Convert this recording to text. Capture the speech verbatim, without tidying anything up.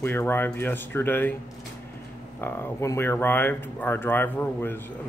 We arrived yesterday. Uh, when we arrived, our driver was